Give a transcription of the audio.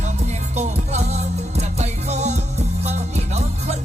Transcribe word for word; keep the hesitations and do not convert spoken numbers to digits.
น้องเพียงโกกลางจะไปขอขอให้น้องคน